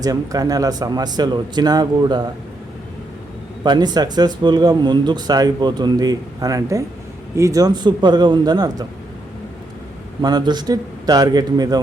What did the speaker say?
కానీ అలా సమస్యలు వచ్చినా కూడా పని సక్సెస్ఫుల్గా ముందుకు సాగిపోతుంది అని అంటే ఈ జోన్ సూపర్గా ఉందని అర్థం. మన దృష్టి టార్గెట్ మీద.